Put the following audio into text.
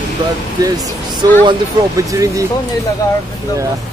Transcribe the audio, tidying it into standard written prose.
But there's so wonderful opportunity. Yeah.